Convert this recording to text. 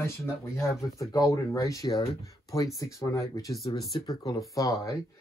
That we have with the golden ratio, 0.618, which is the reciprocal of phi.